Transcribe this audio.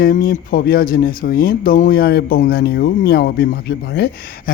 မြင်ဖော်ပြခြင်းနဲ့ဆိုရင်သုံးလို့ရတဲ့ပုံစံတွေကိုမျှဝေပေးမှာဖြစ်ပါတယ်။